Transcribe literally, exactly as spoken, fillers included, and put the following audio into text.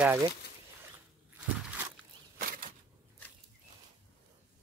आगे।